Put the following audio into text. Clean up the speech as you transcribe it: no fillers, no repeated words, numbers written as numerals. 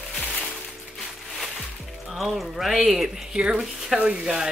All right, here we go, you guys.